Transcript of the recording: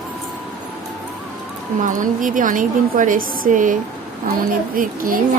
মামনি দিদি অনেকদিন পর এসছে। মামনি দিদি কি।